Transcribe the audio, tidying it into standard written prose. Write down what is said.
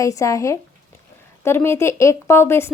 आहे. तर मी इथे एक पाव बेसन.